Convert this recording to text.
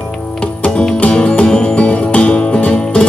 (no speech)